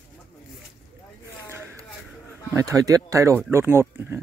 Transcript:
Thời tiết thay đổi đột ngột.